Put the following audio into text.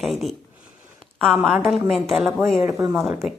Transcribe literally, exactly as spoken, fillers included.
ఖైదీ. ఆ మాటలకు మేము తెల్లబోయి ఏడుపులు మొదలుపెట్టాం.